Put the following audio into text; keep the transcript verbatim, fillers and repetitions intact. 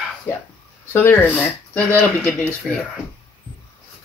Yeah. So they're in there. So that'll be good news for you. Yeah.